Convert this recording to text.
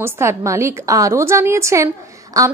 সংস্থার মালিক আরও জানিয়েছেন, আমরা।